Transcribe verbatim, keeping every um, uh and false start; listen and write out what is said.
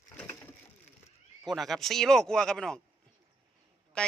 พูดนะครับสี่โลกว่าครับพี่น้อง